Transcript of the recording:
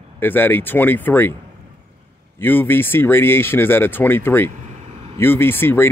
Is at a 23. UVC radiation is at a 23. UVC radiation.